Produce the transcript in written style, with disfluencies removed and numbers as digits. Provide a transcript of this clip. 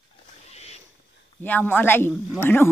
यहाँ मलाई भनौँ।